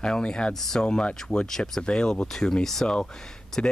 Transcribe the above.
I only had so much wood chips available to me. So today